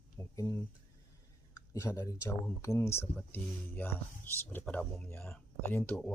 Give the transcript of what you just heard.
Mungkin lihat dari jauh mungkin seperti ya seperti pada umumnya. Tadi untuk